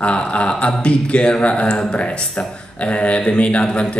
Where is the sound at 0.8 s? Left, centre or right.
Left.